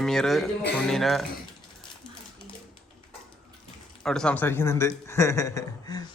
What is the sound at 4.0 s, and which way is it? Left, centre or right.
A man's voice, centre.